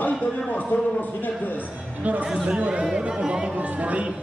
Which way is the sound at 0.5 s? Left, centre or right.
Left.